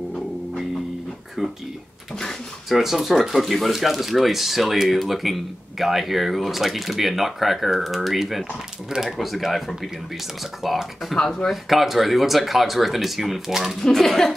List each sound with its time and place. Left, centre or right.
2.7 s speech: centre
11.1 s speech: centre
11.5 s speech: centre
13.7 s speech: centre